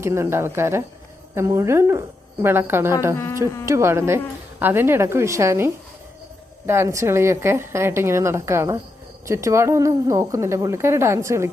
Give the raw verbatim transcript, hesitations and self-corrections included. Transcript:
ക്കുന്നുണ്ട് ആൾക്കാർ. മുഴുവൻ വിളക്കാണ് കേട്ടോ ചുറ്റുപാടുന്നേ. അതിന്റെ ഇടക്ക് വിഷാനി ഡാൻസ് കളിയൊക്കെ ആയിട്ടിങ്ങനെ നടക്കുകയാണ്. ചുറ്റുപാടൊന്നും നോക്കുന്നില്ല, പുള്ളിക്കാർ ഡാൻസ് കളിക്കും.